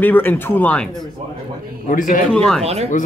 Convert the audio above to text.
Bieber in 2 lines. What do you say? In 2 lines.